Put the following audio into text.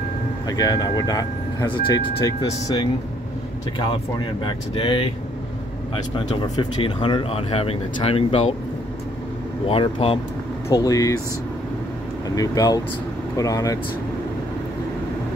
Again, I would not hesitate to take this thing to California and back today. I spent over $1,500 on having the timing belt, water pump, pulleys, a new belt put on it.